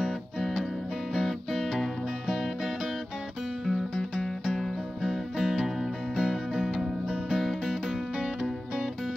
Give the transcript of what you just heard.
(no speech)